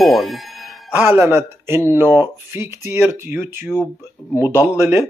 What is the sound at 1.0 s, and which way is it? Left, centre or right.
Speech, right.